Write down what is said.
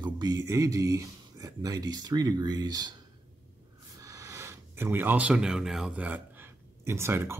BAD at 93 degrees. And we also know now that inside a